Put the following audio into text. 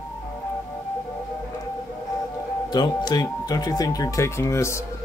Don't you think you're taking this